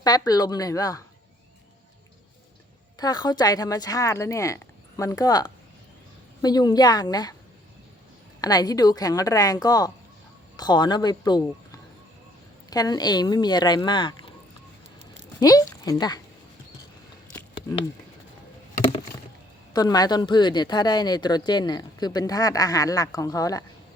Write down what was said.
แป๊บลมเลยเห็นป่ะ ถ้าเข้าใจธรรมชาติแล้วเนี่ย มันก็ ไม่ยุ่งยากนะ อันไหนที่ดูแข็งแรงก็ ถอนเอาไปปลูก แค่นั้นเองไม่มีอะไรมาก นี่เห็นป่ะ ต้นไม้ต้นพืชเนี่ย ถ้าได้ไนโตรเจนเนี่ยคือเป็นธาตุอาหารหลักของเขาละ